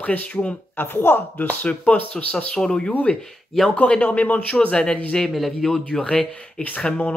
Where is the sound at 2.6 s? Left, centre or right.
Centre.